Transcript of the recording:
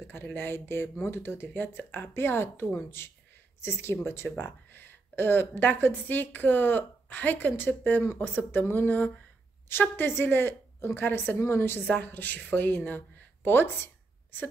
Pe care le ai, de modul tău de viață, abia atunci se schimbă ceva. Dacă îți zic, hai că începem o săptămână, 7 zile în care să nu mănânci zahăr și făină, poți să